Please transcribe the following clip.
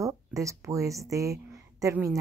Después de terminar.